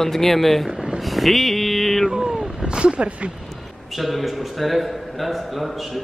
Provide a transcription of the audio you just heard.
Oglądniemy film. Super film. Wszedłem już po czterech. Raz, dwa, trzy.